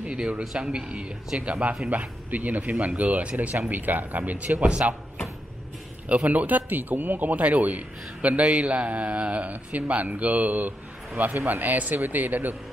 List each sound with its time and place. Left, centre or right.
0.0 s speech: right
0.4 s a man's voice: centre; by 4.5 s right
4.5 s speech: right
6.0 s speech: right